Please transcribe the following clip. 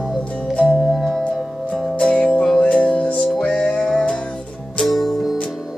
The people in the square.